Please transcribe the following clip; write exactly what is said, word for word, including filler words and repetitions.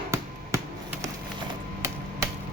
(no speech)